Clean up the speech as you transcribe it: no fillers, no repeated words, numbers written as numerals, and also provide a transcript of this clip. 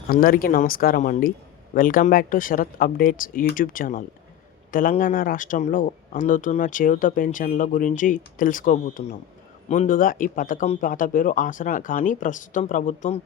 అందరికీ నమస్కారం అండి. Welcome back to Sharath updates YouTube channel. Telangana రాష్ట్రంలో అందుతున్న చేయూత పెన్షన్ల గురించి తెలుసుకోబోతున్నాం. ముందుగా ఈ పథకం పాత పేరు ఆసరా, కానీ ప్రస్తుతం ప్రభుత్వం.